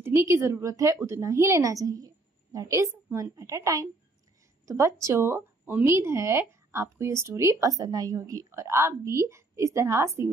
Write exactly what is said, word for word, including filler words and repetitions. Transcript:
जितनी की ज़रूरत है उतना ही लेना चाहिए, that is one at a time. तो बच्चों, उम्मीद है आपको ये स्टोरी पसंद आई होगी और आप भी इस तरह।